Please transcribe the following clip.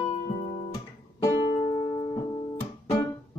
(no speech)